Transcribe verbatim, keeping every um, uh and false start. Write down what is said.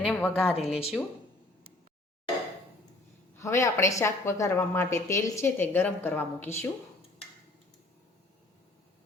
અને વઘારી લઈશું. હવે આપણે શાક વઘારવા માટે તેલ છે તે ગરમ કરવા મૂકીશું.